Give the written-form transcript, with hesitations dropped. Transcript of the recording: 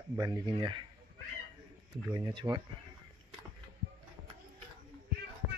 Bandingin ya keduanya cuma.